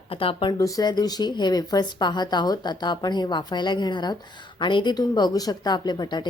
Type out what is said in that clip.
आता आपण दुसऱ्या दिवशी हे वेफर्स पाहत आहोत. आता आपण हे वाफायला घेणार आहोत आणि इथे तुम्ही बघू शकता आपले बटाटे.